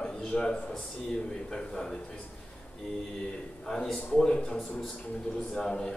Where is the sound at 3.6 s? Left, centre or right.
Centre.